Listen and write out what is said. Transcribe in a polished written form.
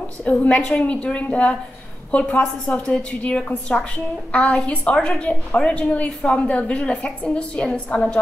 who mentoring me during the whole process of the 3D reconstruction. He is originally from the visual effects industry and is gonna